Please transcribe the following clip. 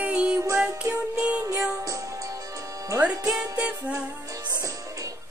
Igual que un niño, ¿por qué te vas?